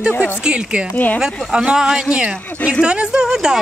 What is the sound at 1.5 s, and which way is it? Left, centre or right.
Speech, centre.